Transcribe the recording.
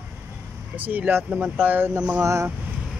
Kasi lahat naman tayo ng mga